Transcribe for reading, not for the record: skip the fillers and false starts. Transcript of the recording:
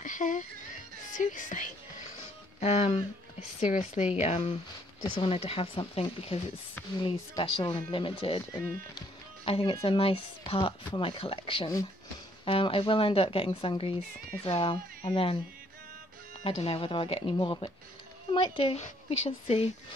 Hair? Seriously? I seriously just wanted to have something because it's really special and limited, and I think it's a nice part for my collection. I will end up getting Seungri's as well, and then I don't know whether I'll get any more, but I might do. We shall see.